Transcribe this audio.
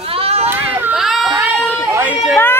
Bye. Bye.